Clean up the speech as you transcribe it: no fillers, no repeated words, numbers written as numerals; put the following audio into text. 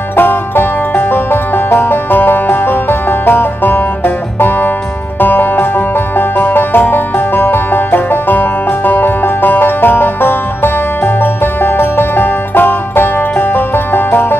(no speech)